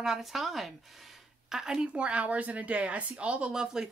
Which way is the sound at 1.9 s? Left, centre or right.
Right.